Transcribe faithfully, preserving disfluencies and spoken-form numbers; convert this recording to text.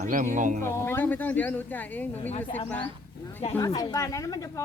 เริ่มงงแล้วครับ ไม่ต้องไม่ต้องเดี๋ยวหนูจ่ายเองหนูมีอยู่สิบบาท สิบบาทนั้นมันจะพอ